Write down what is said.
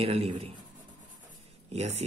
Libre. Y así.